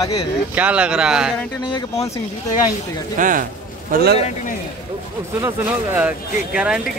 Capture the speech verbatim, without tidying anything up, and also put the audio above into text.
आगे है। क्या लग रहा है? गारंटी नहीं है कि पवन सिंह जीतेगा ही जीतेगा। हाँ, मतलब गारंटी नहीं है। सुनो सुनो, गारंटी।